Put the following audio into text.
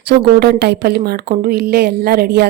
So godown ಟೈಪಲ್ಲಿ ಮಾಡಿಕೊಂಡು ಇಲ್ಲೇ ಎಲ್ಲ ರೆಡಿ.